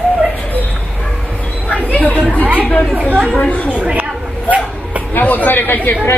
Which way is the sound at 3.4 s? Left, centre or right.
Left.